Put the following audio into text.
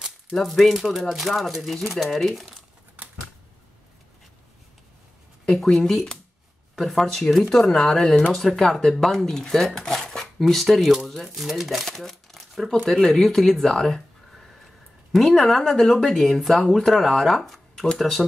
L'avvento della Giara dei Desideri e quindi per farci ritornare le nostre carte bandite misteriose nel deck per poterle riutilizzare. Ninna Nanna dell'Obbedienza, ultra rara, oltre a